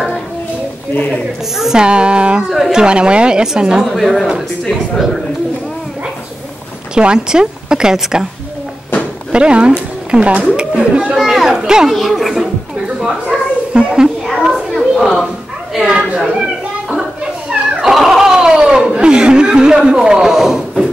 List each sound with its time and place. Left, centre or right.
1.6 s speech: centre
3.8 s speech: centre
7.0 s speech: centre
9.3 s a woman's voice: right
11.1 s speech: centre
11.9 s speech: centre
12.8 s a sound: centre
14.4 s chatter: centre
15.7 s a sound: centre